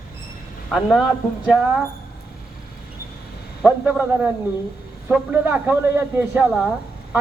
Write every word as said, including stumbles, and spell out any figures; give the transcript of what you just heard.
अण्णा, तुमच्या पंतप्रधानांनी स्वप्न दाखवलं या देशाला.